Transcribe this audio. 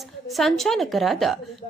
ಸಂಚಾಲಕರಾದ.